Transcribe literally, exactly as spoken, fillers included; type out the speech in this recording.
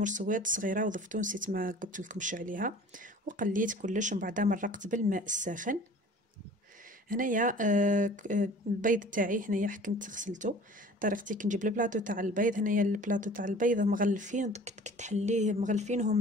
مرصوات صغيرة وضفتو، نسيت ما قلت لكمش عليها. وقليت كلش ومن بعد مرقت بالماء الساخن. هنايا آه البيض تاعي هنايا حكمت غسلته. طريقتي كنجيب البلاطو تاع البيض، هنايا البلاطو تاع البيض مغلفين، كتحليه مغلفينهم.